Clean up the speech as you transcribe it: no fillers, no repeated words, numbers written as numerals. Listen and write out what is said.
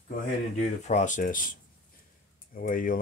Go ahead and do the process. That way you'll